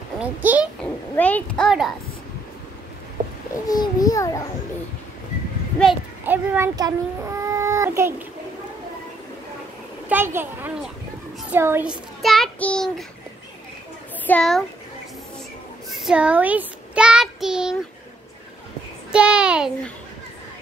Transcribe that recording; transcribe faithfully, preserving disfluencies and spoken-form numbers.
Mickey, and wait others. Mickey, we are only. Wait, everyone coming. Uh, okay. Try again, I'm here. So it's starting. So, so it's starting. Ten.